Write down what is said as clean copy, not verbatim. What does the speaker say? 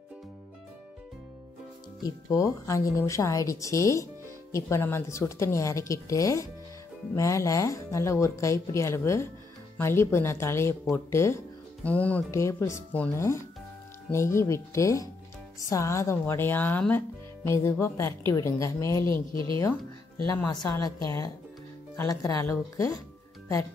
இப்போது 5 நிமிஷம் ஆயிடுச்சு. இப்போ நம்ம அந்த சுடு தண்ணியை இறக்கிட்டு மேலே நல்லா ஒரு கைப்பிடி அளவு மல்லி புதினா தலையை போட்டு 3 டேபிள் ஸ்பூனு நெய் விட்டு சாதம் உடையாமல் மெதுவாக பரட்டி விடுங்க. மேலேயும் கீழேயும் நல்லா மசாலா கலக்கிற அளவுக்கு பரட்டி.